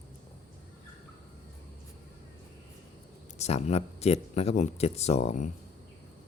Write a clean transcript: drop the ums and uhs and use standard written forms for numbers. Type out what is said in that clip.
สำหรับ 7 นะครับผม 72